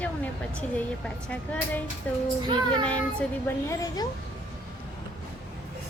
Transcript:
ને પછી જઈએ પાછા ઘરે. તો વિડીયોના એન્ડ સુધી બન્યા રહેજો.